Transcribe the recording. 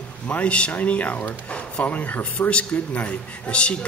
My Shining Hour following her first good night as she